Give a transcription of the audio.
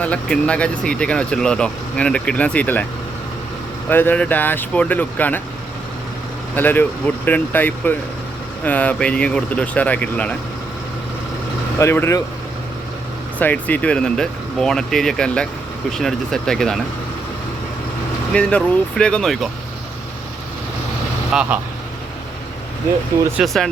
നല്ല കിണ്ണക്കാച്ച് സീറ്റൊക്കെയാണ് വെച്ചിട്ടുള്ളത് കേട്ടോ. ഇങ്ങനെയുണ്ട്, കിടിലൻ സീറ്റല്ലേ. അതായത് ഇതിന്റെ ഡാഷ് ബോർഡ് ലുക്കാണ്. നല്ലൊരു wooden type painting കൊടുത്തിട്ട് ഉഷാറാക്കിയിട്ടുള്ളതാണ്. അതുപോലെ ഇവിടെ ഒരു സൈഡ് സീറ്റ് വരുന്നുണ്ട്. ബോണറ്റ് ഏരിയ ഒക്കെ നല്ല കുഷൻ അടിച്ച് സെറ്റാക്കിയതാണ്. ഇനി ഇതിന്റെ റൂഫിലേക്കൊന്ന് നോക്കിക്കോ. ആഹാ, ഇത് ടൂറിസ്റ്റ് ബസ്.